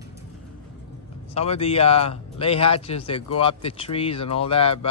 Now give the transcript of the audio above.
Some of the lay hatches, they go up the trees and all that, but